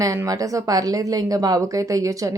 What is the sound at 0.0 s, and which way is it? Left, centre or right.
A woman's voice, right.